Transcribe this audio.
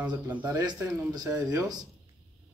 Vamos a plantar este, en nombre sea de Dios.